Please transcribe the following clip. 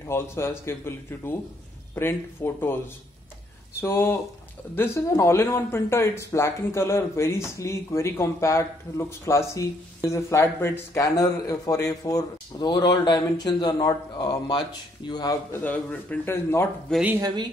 It also has capability to print photos. So this is an all-in-one printer. It's black in color, very sleek, very compact, looks classy. There's a flatbed scanner for A4. The overall dimensions are not much. You have the printer is not very heavy.